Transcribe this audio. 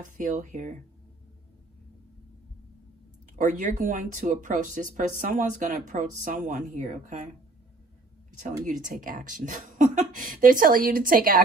I feel here. Or you're going to approach this person. Someone's going to approach someone here, okay? They're telling you to take action. They're telling you to take action.